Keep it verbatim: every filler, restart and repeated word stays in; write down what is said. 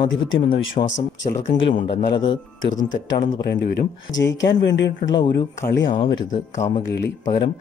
ആധിപത്യം എന്ന വിശ്വാസം ചിലർക്കെങ്കിലുമുണ്ട്. എന്നാൽ അത് തീർത്തും തെറ്റാണെന്ന് പറയേണ്ടി വരും. ജയിക്കാൻ വേണ്ടിയിട്ടുള്ള ഒരു കളി ആവരുത് കാമകേളി. പകരം